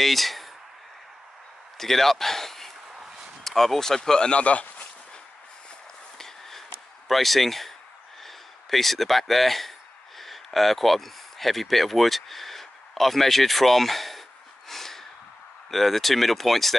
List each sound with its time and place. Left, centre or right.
0.0 s a sound: centre
1.8 s a man's voice: centre
4.3 s speech: left
6.1 s a sound: centre
7.1 s speech: centre
14.7 s snort: centre
15.7 s speech: centre